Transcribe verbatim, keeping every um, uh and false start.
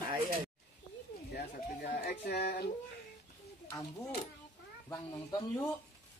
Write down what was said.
Ayo. Ya, satu, tiga, action. Ambu, Bang nonton yuk.